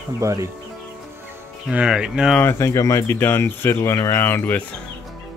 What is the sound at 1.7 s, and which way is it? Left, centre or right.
Speech, centre.